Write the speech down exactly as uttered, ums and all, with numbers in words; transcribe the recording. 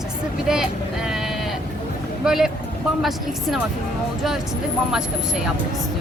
Bir de e, böyle bambaşka ilk sinema filmim olacağı için de bambaşka bir şey yapmak istiyorum.